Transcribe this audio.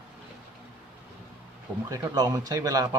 ผมเคยทดลองมันใช้เวลาประ